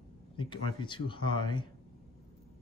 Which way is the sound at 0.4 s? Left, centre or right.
Centre.